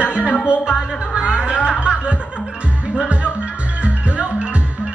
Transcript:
หลังอย่าใส่กระโปรงบานนะเกะกะมากเลย พี่เพิร์นมาเร็ว เร็ว